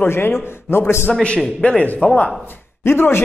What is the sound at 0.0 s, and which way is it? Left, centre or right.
A man's voice, left.